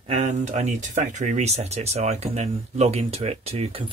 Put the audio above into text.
And I need to factory reset it so I can then log into it to